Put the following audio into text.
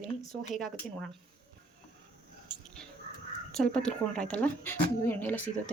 So ಹೇಗಾಗುತ್ತೆ ನೋಡೋಣ. ಸ್ವಲ್ಪ ತುರ್ಕೊಂಡ್ರಾಯ್ತಲ್ಲ, ಅಯ್ಯೋ ಎಣ್ಣೆ ಎಲ್ಲ ಸಿಗುತ್ತೆ.